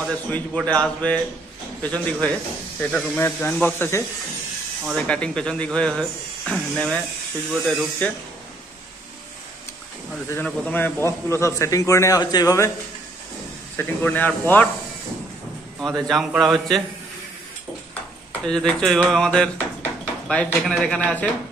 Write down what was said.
আমাদের সুইচ বোর্ডে আসবে পেছন দিক হয়ে, এটা রুমের জয়েন্ট বক্স আছে, আমাদের কাটিং পেছন দিক হয়ে নেমে সুইচ বোর্ডে ঢুকছে। আমাদের সেজন্য প্রথমে বক্সগুলো সব সেটিং করে নেওয়া হচ্ছে। এইভাবে সেটিং করে নেওয়ার পর আমাদের জাম করা হচ্ছে। এই যে দেখছো, এইভাবে আমাদের পাইপ যেখানে যেখানে আছে।